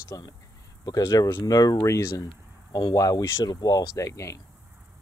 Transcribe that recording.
Stomach because there was no reason on why we should have lost that game.